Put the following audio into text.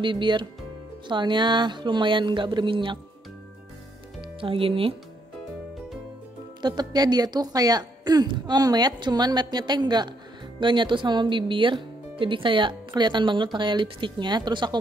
Bibir, soalnya lumayan nggak berminyak. Nah gini, tetep ya dia tuh kayak matte, cuman matte-nya teh nggak nyatu sama bibir, jadi kayak kelihatan banget pakai lipstiknya. Terus aku